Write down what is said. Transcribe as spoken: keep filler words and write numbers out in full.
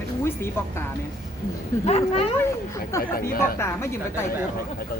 อุ้ยสีบอกตาเนี่ย ใครแต่ง สีบอกตาไม่ยิ้มไปไต่ตัว ใครแต่ง